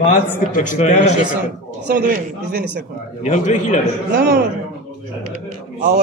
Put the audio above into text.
Bacite protiv tebe. Samo da vidim, izvini sekund. Jel 2000? No. A ovo.